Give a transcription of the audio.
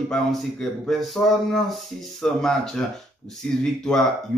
Li pa yon sekrè pou pèsòn, 6 match pou 6 viktwa.